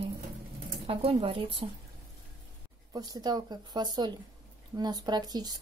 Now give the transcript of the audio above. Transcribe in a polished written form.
Огонь варится. После того, как фасоль у нас практически